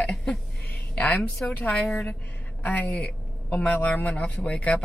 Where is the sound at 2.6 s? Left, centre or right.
Left.